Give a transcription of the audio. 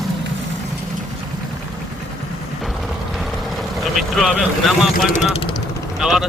તો મિત્રો, હવે ઉનામાં પણ નવા.